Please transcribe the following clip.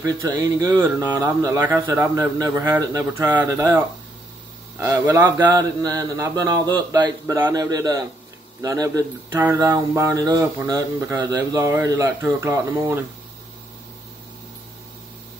If it's any good or not. Like I said, I've never had it, never tried it out. Well, I've got it and I've done all the updates, but I never did turn it on, burn it up or nothing, because it was already like 2 o'clock in the morning.